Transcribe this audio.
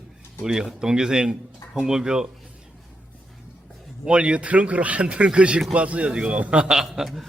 우리 동기생 홍범표 오늘 이 트렁크를 한 트렁크 싣고 왔어요 지금.